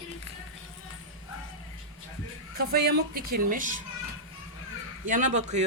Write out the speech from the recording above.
Kafa yamuk dikilmiş. Yana bakıyor.